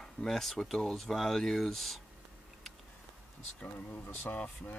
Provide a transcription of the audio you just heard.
Mess with those values. Just gonna move us off now.